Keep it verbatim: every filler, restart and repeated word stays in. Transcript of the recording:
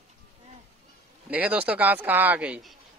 देखिए दोस्तों कहाँ से कहाँ आ गई।